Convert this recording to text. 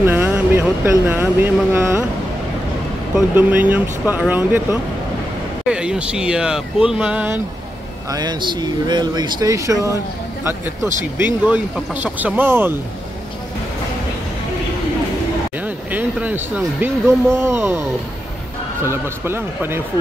Na, may hotel na, may mga condominiums pa around it, oh. Okay, ayun si Pullman, ayan si railway station, at ito si Bingo, yung papasok sa mall. Ayan, entrance ng Bingo Mall. Sa labas pa lang, panay.